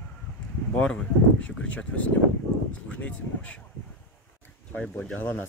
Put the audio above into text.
Барви, що кричать веснянку, служниці Маші. Хай би одягла нас.